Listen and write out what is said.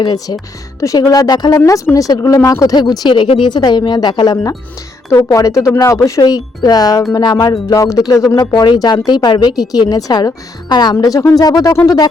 এনেছে। তো সেগুলো আর দেখালাম না, স্পুনের সেটগুলো মা কোথায় গুছিয়ে রেখে দিয়েছে তাই আমি আর দেখালাম না। তো পরে তো তোমরা অবশ্যই মানে আমার ব্লগ দেখলে তোমরা পরেই জানতেই পারবে কি কি এনেছে আরও। আর আমরা যখন যাব তখন তো।